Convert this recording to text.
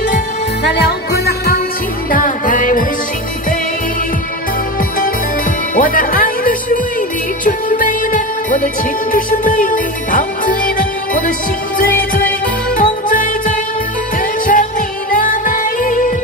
那辽阔的豪情打开我心扉。我的爱都是为你准备的，我的情都是被你陶醉的，我的心醉醉，梦醉醉，歌唱你的美。